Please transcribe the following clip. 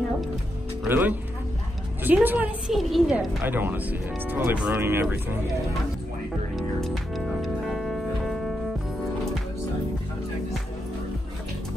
No. Really? You don't want to see it either. I don't want to see it. It's totally ruining everything. 20, 30 years.